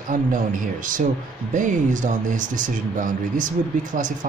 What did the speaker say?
Unknown here. So based on this decision boundary, this would be classified.